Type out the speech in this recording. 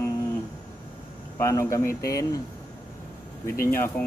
Paano gamitin, pwede nyo akong